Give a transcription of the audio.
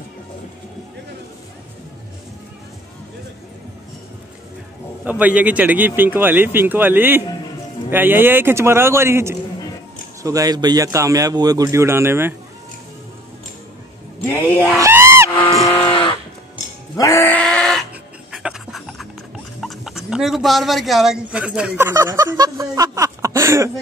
अब भैया की चढ़ गई पिंक वाली, पिंक वाली। ये खिंच मारा एक बारी खिंच। सो गाइस भैया कामयाब हुए गुड्डी उड़ाने में। मेरे को बार बार कह रहा कि कट जाएगी, कट जाएगी, कट जाएगी।